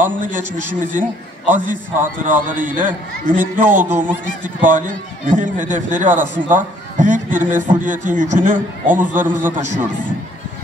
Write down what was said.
Şanlı geçmişimizin aziz hatıraları ile ümitli olduğumuz istikbalin mühim hedefleri arasında büyük bir mesuliyetin yükünü omuzlarımızda taşıyoruz.